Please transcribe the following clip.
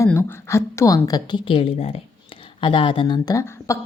10 ಅಂಕಕ್ಕೆ ಕೇಳಿದ್ದಾರೆ. ಅದಾದ ನಂತರ.